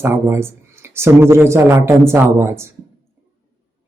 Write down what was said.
आवाज, समुद्राच्या लाटांचा आवाज.